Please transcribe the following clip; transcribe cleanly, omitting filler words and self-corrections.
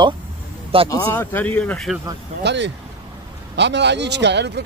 Tak, kluci. A tady je naše značka. Tady. Máme lánička, já jdu pro